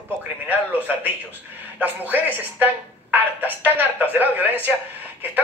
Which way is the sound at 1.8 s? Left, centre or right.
Right.